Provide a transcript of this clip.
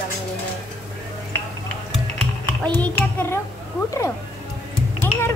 शामिल है। और ये क्या कर रहे हो, कूट रहे हो? नहीं।